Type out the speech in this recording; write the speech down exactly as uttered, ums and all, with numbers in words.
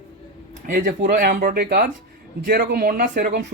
এই যে পুরো এমব্রয়ডারি কাজ, যেরকম ওড়না সেরকম।